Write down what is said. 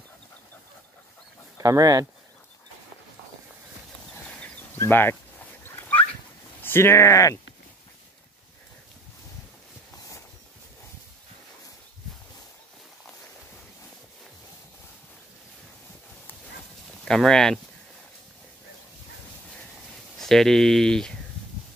Come around. Back. Sit down. Come around. Steady.